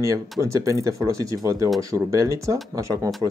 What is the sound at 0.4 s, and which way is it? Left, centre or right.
Speech, centre.